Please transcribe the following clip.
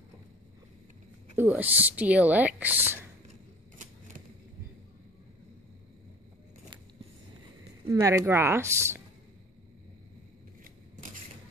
Ooh, a Steelix. Metagross.